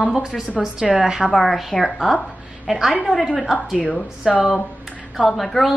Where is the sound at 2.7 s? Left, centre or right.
Centre.